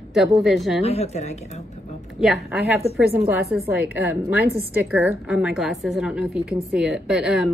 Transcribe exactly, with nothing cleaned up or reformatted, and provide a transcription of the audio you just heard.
Double vision. I hope that I get, I'll put, I'll put Yeah, I have the prism glasses. Like, um, mine's a sticker on my glasses. I don't know if you can see it, but um,